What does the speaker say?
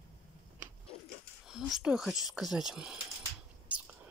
Ну, что я хочу сказать.